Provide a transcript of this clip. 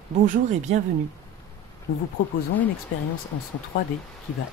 Bonjour et bienvenue. Nous vous proposons une expérience en son 3D qui va